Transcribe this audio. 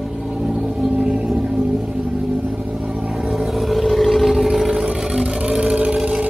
(no speech)